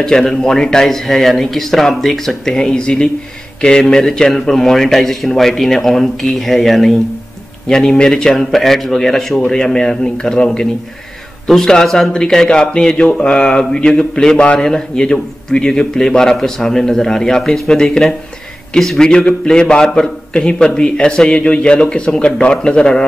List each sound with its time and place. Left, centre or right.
0.0 s a man's voice: centre